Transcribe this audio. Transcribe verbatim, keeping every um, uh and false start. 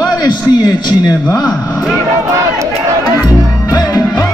Oare știe cineva? Hey!